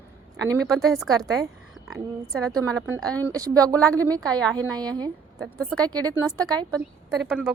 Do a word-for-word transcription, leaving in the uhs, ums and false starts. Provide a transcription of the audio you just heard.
आणि मी पण तसेच करते. आणि चला, तुम्हाला पण आणि अशी बघू लागली मी, काही आहे नाही आहे. तर तसं काही केळीत नसतं काय, पण तरी पण बघू.